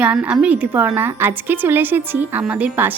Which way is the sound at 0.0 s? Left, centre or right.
Centre.